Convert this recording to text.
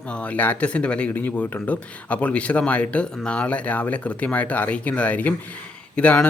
ലാറ്റക്സിന്റെ വില ഇടിഞ്ഞു പോയിട്ടുണ്ട്. അപ്പോൾ വിശദമായിട്ട് നാളെ രാവിലെ കൃത്യമായിട്ട് അറിയിക്കുന്നതായിരിക്കും. ഇതാണ്.